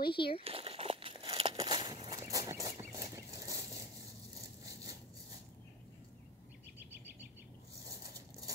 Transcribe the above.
Here.